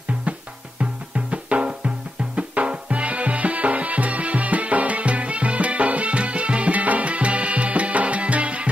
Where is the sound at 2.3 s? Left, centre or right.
Right.